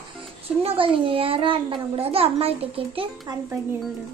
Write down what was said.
சின்ன குழந்தைங்க யாரும் ஆன் பண்ணக்கூடாது, அம்மா கிட்ட கேட்டு ஆன் பண்ணி விடுங்க.